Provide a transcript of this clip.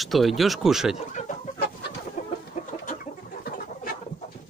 Что, идешь кушать?